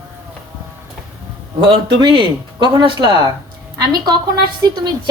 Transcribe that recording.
ও তুমি কখন আসলা? আমি কখন আসছি তুমি?